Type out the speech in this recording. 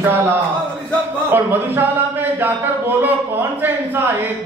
और मधुशाला में जाकर बोलो कौन से इंसान एक।